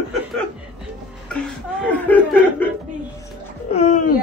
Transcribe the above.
Oh, yeah, it must be.